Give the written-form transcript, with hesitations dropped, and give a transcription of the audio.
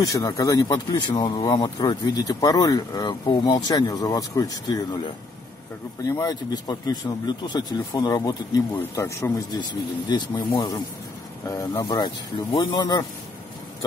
Когда не подключен, он вам откроет, введите пароль, по умолчанию заводской 4.0. Как вы понимаете, без подключенного Bluetooth телефон работать не будет. Так, что мы здесь видим? Здесь мы можем набрать любой номер.